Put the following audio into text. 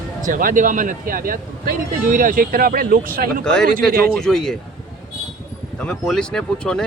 જવા દેવામાં નથી આવ્યા. કઈ રીતે જોઈ રહ્યા છો? એક તરફ આપણે લોકશાહીનું પર્વ કઈ રીતે જોવું ઉજવી રહ્યા છે. જોઈએ? તમે પોલીસને પૂછો ને.